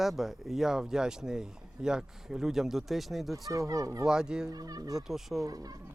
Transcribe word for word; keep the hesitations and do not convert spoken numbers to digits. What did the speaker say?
Себе. Я вдячний як людям, дотичний до цього, владі за те, що